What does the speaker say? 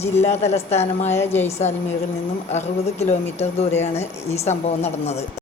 ജില്ലാ തലസ്ഥാനമായ ജയ്സാൽമീറിൽ നിന്നും 60 കിലോമീറ്റർ ദൂരെയാണ് ഈ സംഭവം നടന്നത്.